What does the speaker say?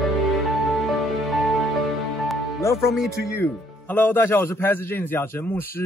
Love from me to you. Hello，大家好，我是 Pastor James 亚成牧师。